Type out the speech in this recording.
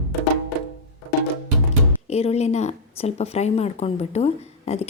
ಈರುಳ್ಳಿನ ಸ್ವಲ್ಪ ಫ್ರೈ ಮಾಡ್ಕೊಂಡ್ಬಿಟ್ಟು ಅದಕ್ಕೆ.